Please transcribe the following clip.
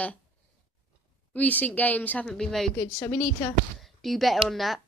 Recent games haven't been very good, so we need to do better on that.